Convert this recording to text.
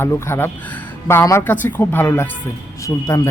ভালো খারাপ, বা আমার কাছে খুব ভালো লাগছে সুলতান।